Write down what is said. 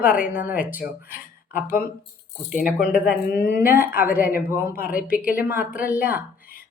പറയുന്നതെന്ന് വെച്ചോ. അപ്പം കുട്ടീനെ കൊണ്ട് തന്നെ അവരനുഭവം പറയിപ്പിക്കൽ മാത്രമല്ല.